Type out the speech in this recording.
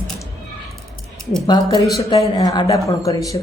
ઊભા કરી શકાય અને આડા પણ કરી શકાય.